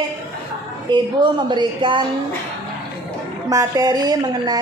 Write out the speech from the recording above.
Ibu memberikan materi mengenai.